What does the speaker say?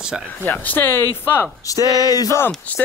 Zijn. Ja, Stefan! Stefan!